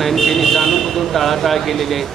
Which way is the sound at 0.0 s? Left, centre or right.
Centre.